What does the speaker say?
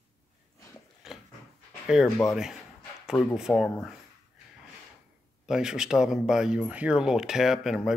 Hey everybody, Frugal Farmer. Thanks for stopping by. You'll hear a little tapping or maybe